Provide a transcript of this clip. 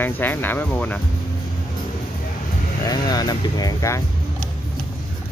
Ăn sáng nãy mới mua nè, bán 50.000 cái.